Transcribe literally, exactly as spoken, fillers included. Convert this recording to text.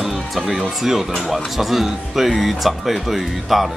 整个有吃有得玩，算是对于长辈、对于大人。